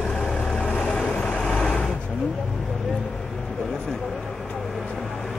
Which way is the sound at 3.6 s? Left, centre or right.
Centre.